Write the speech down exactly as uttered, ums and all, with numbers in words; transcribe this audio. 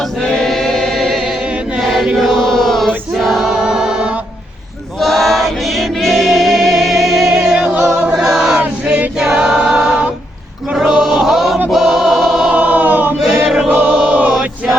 Не ллються, заніміло враз життя, кругом бомби рвуться.